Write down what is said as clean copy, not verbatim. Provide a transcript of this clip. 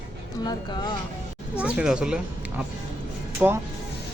நல்லா இருக்கா? சஸ்மிதா சொல்லு. அப்பா.